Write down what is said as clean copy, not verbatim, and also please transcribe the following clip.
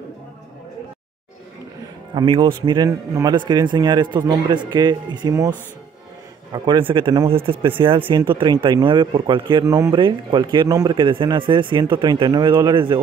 Amigos, miren, nomás les quería enseñar estos nombres que hicimos. Acuérdense que tenemos este especial 139 por cualquier nombre que deseen hacer, $139 de